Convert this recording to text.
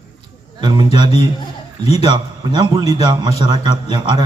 Dan menjadi lidah, penyambung lidah masyarakat yang ada.